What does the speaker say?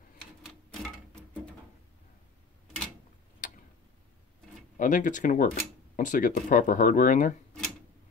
I think it's going to work once they get the proper hardware in there.